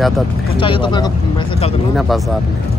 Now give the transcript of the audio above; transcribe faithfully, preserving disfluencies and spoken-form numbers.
ज़्यादा भीड़ वाला मीना बाज़ार में।